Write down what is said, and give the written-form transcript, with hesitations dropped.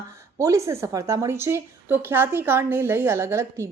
પોલીસને સફળતા મળી છે. તો ખ્યાતિકાંડને લઈ અલગ અલગ ટીમ.